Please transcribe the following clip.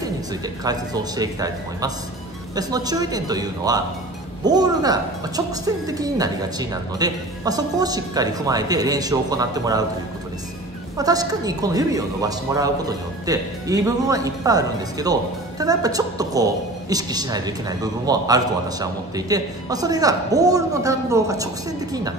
点について解説をしていきたいと思います。で、その注意点というのは、ボールが直線的になりがちになるので、そこをしっかり踏まえて練習を行ってもらうということです。確かにこの指を伸ばしてもらうことによっていい部分はいっぱいあるんですけど、ただやっぱちょっとこう意識しないといけない部分もあると私は思っていて、それがボールの弾道が直線的になっ